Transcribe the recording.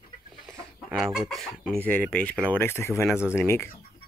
A avut mizerie pe aici, pe la urechi, stai că voi n-ați văzut nimic.